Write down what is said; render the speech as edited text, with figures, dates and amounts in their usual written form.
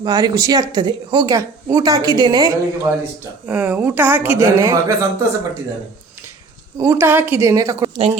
ಭಾರಿ ಖುಷಿ ಆಗ್ತದೆ. ಹೋಗ, ಊಟ ಹಾಕಿದ್ದೇನೆ. ಮಗಳಿಗೆ ಭಾರಿ ಇಷ್ಟ. ಊಟ ಹಾಕಿದ್ದೇನೆ. ಮಗ ಸಂತೋಷ ಪಟ್ಟಿದ್ದಾನೆ. ಊಟ ಹಾಕಿದ್ದೇನೆ, ತಕೊಂಡು. ನಂಗೆ.